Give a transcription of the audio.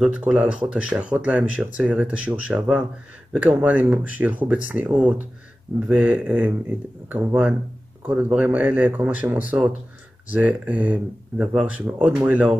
את כל ההלכות השייכות להם, מי שירצה יראה את השיעור שעבר, וכמובן שילכו בצניעות, וכמובן כל הדברים האלה, כל מה שהן עושות, זה דבר שמאוד מועיל להורים.